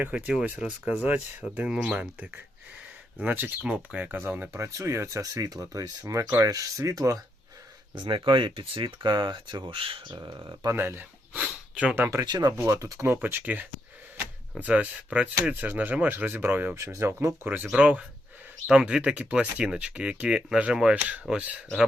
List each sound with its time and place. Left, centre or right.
0.0 s speech: centre
4.2 s speech: right
5.2 s speech: right
7.9 s speech: right
10.7 s speech: right
11.4 s a sound: centre
11.9 s speech: right
12.2 s speech: right
12.5 s speech: right
13.2 s speech: right
16.7 s speech: right
17.7 s speech: centre